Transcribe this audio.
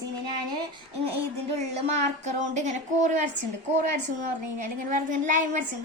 പിന്നെ ഞാൻ ഇതിന്റെ ഉള്ളിൽ മാർക്കർ കൊണ്ട് ഇങ്ങനെ കോറി വരച്ചിട്ടുണ്ട്. കോറി വരച്ചു എന്ന് പറഞ്ഞു കഴിഞ്ഞാൽ ഇങ്ങനെ വെറുതെ ലൈൻ വരച്ചിട്ടുണ്ട്.